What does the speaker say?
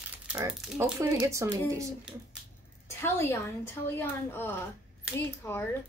Alright, hopefully we get something decent here. Inteleon V card.